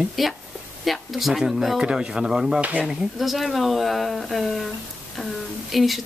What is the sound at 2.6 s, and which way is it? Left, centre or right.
Speech, right.